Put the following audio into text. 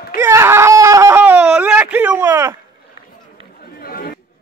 Ja! Lekker jongen!